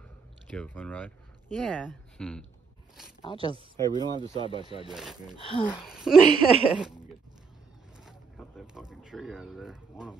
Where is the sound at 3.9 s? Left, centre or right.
Centre.